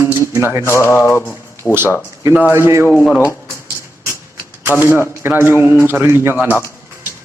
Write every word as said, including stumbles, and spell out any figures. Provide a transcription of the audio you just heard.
Inahin na uh, pusa. Kinain niya yung ano, sabi nga, kinain yung sarili niyang anak.